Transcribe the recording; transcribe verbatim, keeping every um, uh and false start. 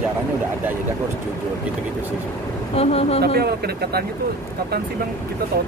Sejarahnya udah ada, jadi aku harus jujur, gitu-gitu sih. Tapi awal kedekatannya tuh kapan sih, Bang? Kita tahu.